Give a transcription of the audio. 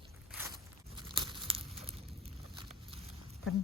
เพิ่น